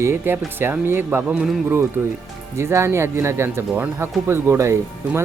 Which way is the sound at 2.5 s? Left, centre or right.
Right.